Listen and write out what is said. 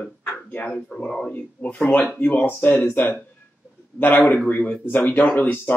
Gathered from what you all said is that I would agree with, is that we don't really start.